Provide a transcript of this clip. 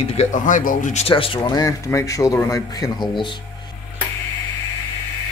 Need to get the high voltage tester on here to make sure there are no pinholes.